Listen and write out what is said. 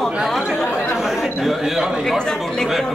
You have a lot to do today.